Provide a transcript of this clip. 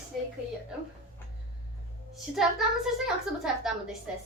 Şuraya koyuyorum. Şu taraftan mı sürsün yoksa bu taraftan mı dış ses?